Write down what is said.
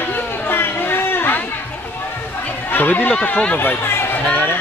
תורידי לו את הכובע וייץ.